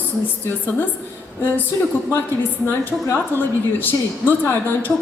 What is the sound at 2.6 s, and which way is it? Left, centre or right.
A woman's voice, left.